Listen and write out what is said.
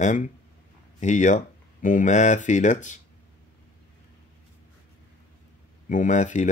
M هي مماثلة.